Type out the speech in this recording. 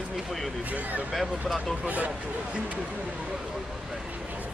Is niet voor jullie. De Bijbel praat over dat.